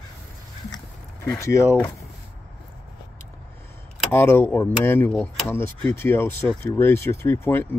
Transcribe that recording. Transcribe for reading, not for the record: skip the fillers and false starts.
PTO, auto or manual on this PTO. So if you raise your 3-point and